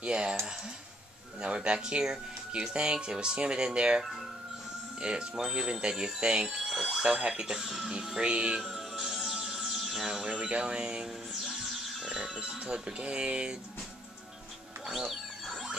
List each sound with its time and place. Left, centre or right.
0.0 s speech: right
1.4 s speech: right
5.0 s speech: right
7.0 s speech: right
8.2 s speech: right
8.6 s music: centre
10.2 s speech: right
14.9 s mechanisms: centre